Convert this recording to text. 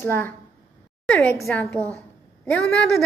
Another example, Leonardo.